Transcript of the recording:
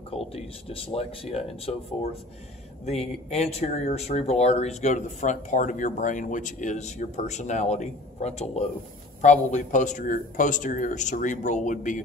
Difficulties, dyslexia, and so forth. The anterior cerebral arteries go to the front part of your brain, which is your personality, frontal lobe. Probably posterior cerebral would be